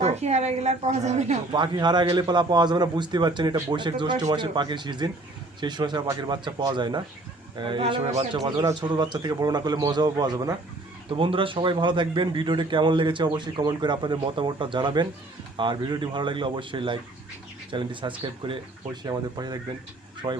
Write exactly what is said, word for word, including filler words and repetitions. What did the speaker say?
পাখি হারা গেলে আর পাওয়া যাবে না। তো পাখি হারা গেলে পালা পাওয়া যাবে না, বুঝতে পারছেন এটা বৈশাখ জ্যৈষ্ঠ মাসে পাখির সিজন, সেই সময় ছাড়া পাখির বাচ্চা পাওয়া যায় না। এই সময় বাচ্চা পাওয়া যাবে না, ছোটো বাচ্চা থেকে বড় না করলে মজাও পাওয়া যাবে না। তো বন্ধুরা সবাই ভালো থাকবেন। ভিডিওটি কেমন লেগেছে অবশ্যই কমেন্ট করে আপনাদের মতামতটা জানাবেন। আর ভিডিওটি ভালো লাগলে অবশ্যই লাইক, চ্যানেলটি সাবস্ক্রাইব করে অবশ্যই আমাদের পাশে থাকবেন। সবাই।